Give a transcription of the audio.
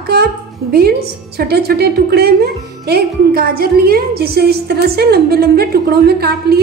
Cup beans छोटे छोटे टुकड़े में, एक गाजर लिए जिसे इस तरह से लंबे लंबे टुकड़ों में काट लिए।